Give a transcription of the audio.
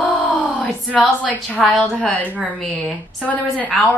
Oh, it smells like childhood for me. So when there was an hour